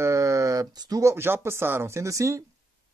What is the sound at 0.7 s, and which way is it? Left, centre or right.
Speech, right.